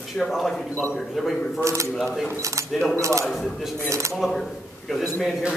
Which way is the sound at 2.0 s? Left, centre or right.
Centre.